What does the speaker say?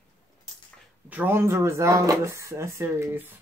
Drones Rizal series.